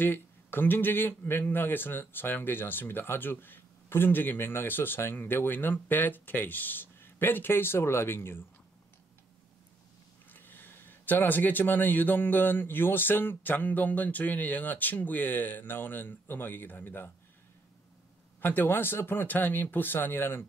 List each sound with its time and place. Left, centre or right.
0.0 s speech: left
10.3 s speech: left
18.4 s speech: left